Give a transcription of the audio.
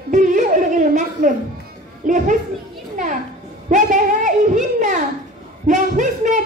Bil lu'lu'il maknun li husnihinna wa bahaihinna wa husnu.